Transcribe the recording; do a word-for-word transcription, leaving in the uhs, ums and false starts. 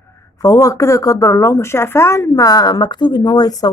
فهو كده قدر الله ما شاء فعل، ما مكتوب ان هو يتسوق.